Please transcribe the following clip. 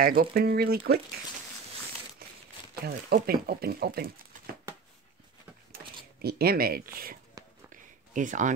Bag open really quick. Tell it open, open, open. The image is on.